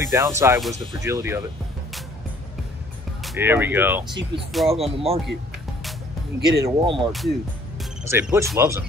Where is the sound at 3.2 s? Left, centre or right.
Centre.